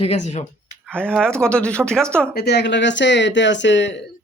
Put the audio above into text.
ঠিক আছে সব। হায় হায়, তো কত সব ঠিক আছে তো? এতে 1 লাখ আছে, এতে আছে।